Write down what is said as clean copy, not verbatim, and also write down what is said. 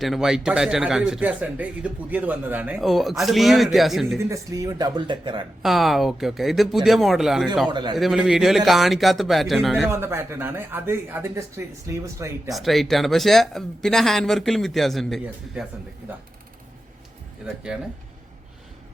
White pattern കാണിച്ചിട്ടുണ്ട്. വ്യത്യാസമുണ്ട്. ഇത് പുതിയത് വന്നതാണ്. അത് ഓ, sleeve വ്യത്യാസമുണ്ട്. ഇതിന്റെ sleeve double decker ആണ്. ആ, ഓക്കെ. ഇത് പുതിയ മോഡലാണ് കേട്ടോ. മോഡലാണ്. ഇത് നമ്മൾ വീഡിയോയിൽ കാണിക്കാത്ത പാറ്റേൺ ആണ്. ഇന്നലെ വന്ന പാറ്റേൺ ആണ് അത്. അതിന്റെ സ്ലീവ് സ്ട്രൈറ്റ് ആണ്. സ്ട്രൈറ്റ് ആണ്. പക്ഷെ പിന്നെ ഹാൻഡ് വർക്കിലും വ്യത്യാസമുണ്ട്. യെസ്, വ്യത്യാസമുണ്ട്. ഇതാ, ഇതൊക്കെയാണ്.